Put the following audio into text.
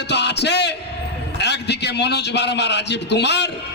তো আছে, একদিকে মনোজ ভার্মা, রাজীব কুমার।